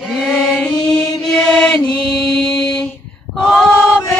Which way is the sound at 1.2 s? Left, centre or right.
Centre.